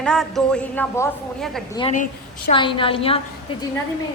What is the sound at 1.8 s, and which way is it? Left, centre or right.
A woman's voice, left.